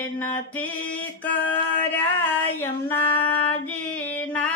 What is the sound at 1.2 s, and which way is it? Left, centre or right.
Female singing, centre.